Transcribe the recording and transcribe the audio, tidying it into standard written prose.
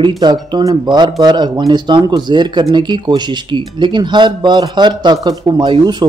बड़ी ताकतों ने बार बार अफगानिस्तान को ज़ेर करने की कोशिश की, लेकिन हर बार हर ताकत को मायूस।